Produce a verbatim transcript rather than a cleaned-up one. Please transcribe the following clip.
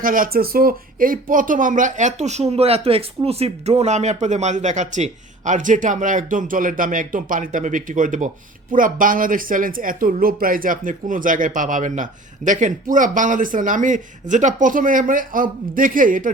যাচ্ছে। সো এই প্রথম আমরা এত সুন্দর, এত এক্সক্লুসিভ ড্রোন আমি আপনাদের মাঝে দেখাচ্ছি, আর যেটা আমরা একদম জলের দামে, একদম পানির দামে বিক্রি করে দেবো। পুরা বাংলাদেশ চ্যালেঞ্জ, এত লো প্রাইসে আপনি কোনো জায়গায় পা পাবেন না। দেখেন, পুরা বাংলাদেশ চ্যালেঞ্জ। আমি যেটা প্রথমে দেখে এটা।